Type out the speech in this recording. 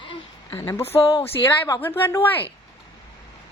Number four สีอะไรบอกเพื่อนๆด้วย